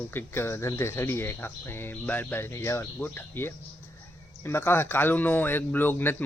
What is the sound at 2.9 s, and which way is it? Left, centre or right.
Speech, left.